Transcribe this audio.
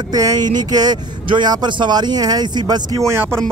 सकते हैं इन्हीं के जो यहाँ पर सवारियां हैं इसी बस की, वो यहाँ पर।